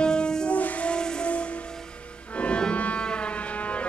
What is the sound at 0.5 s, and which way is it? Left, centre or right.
Train, left.